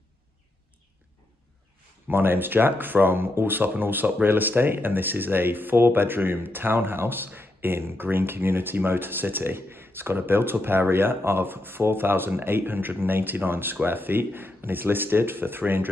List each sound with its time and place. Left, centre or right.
2.0 s speech: right